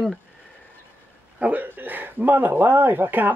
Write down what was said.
Man alive, I can't